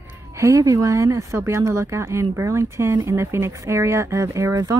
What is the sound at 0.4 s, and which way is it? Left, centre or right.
Speech, centre.